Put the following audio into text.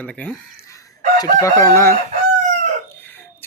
కిందకి. చుట్టుపక్కల ఉన్న.